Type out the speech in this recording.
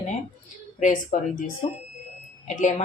એને પ્રેસ કરી દઈશું, એટલે એમાં.